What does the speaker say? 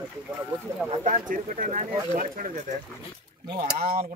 నువ్వు.